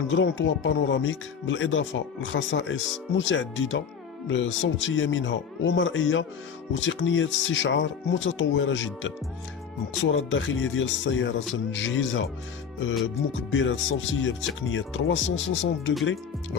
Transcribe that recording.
Grand toit panoramique، بالإضافة لخصائص متعددة صوتية منها ومرئية وتقنية استشعار متطورة جدا. المقصورة الداخلية ديال السيارة تم تجهيزها بمكبرات صوتية بتقنية 360 degrés.